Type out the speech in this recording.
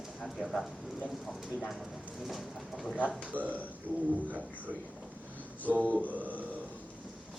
นะครับเกี่ยวกับเรื่องของปีนังนิดนึงครับขอบคุณครับ Two country. So.